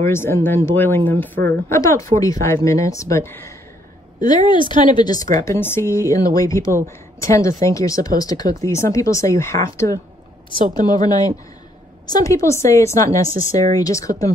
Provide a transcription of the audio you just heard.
And then boiling them for about 45 minutes. But there is kind of a discrepancy in the way people tend to think you're supposed to cook these. Some people say you have to soak them overnight. Some people say it's not necessary, just cook them.